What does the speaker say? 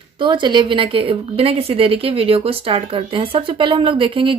तो चलिए बिना किसी देरी के वीडियो को स्टार्ट करते हैं। सबसे पहले हम लोग देखेंगे।